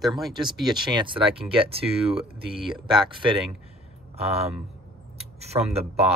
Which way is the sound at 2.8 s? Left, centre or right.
Centre.